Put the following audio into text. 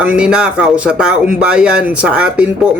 Ang ninakaw sa taong bayan, sa atin po.